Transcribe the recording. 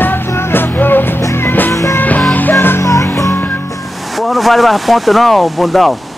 Porra, não vale mais ponto não, bundão.